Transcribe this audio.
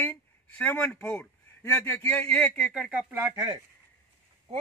974। यह देखिए 1 एकड़ का प्लाट है।